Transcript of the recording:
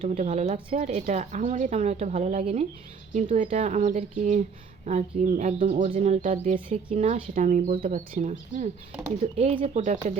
মোটামুটি ভালো লাগছে। আর এটা আহামরি তেমন একটা ভালো লাগেনি, কিন্তু এটা আমাদের কি আর কি একদম অরিজিনালটা দিয়েছে কি না সেটা আমি বলতে পারছি না। হ্যাঁ, কিন্তু এই যে প্রোডাক্টটা।